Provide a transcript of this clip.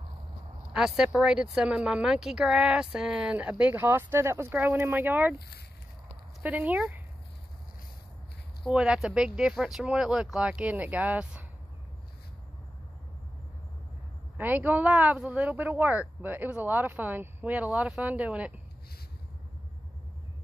I separated some of my monkey grass and a big hosta that was growing in my yard. Let's put in here. Boy, that's a big difference from what it looked like, isn't it, guys? I ain't gonna lie, it was a little bit of work, but it was a lot of fun. We had a lot of fun doing it.